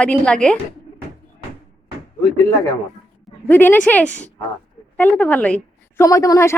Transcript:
কয়দিন লাগে? 2 দিন লাগে আমার। 2 দিনে শেষ? হ্যাঁ। তাহলে তো ভালোই। সময় তো মনে হয়।